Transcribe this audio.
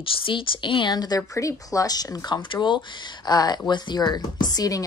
Seat, and they're pretty plush and comfortable with your seating.